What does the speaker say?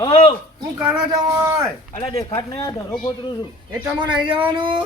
હું કાના જવાય? અલ્યા, દેખાત નહીં, આ ધરો ખોતરું છું. એ તમને આવી જવાનું.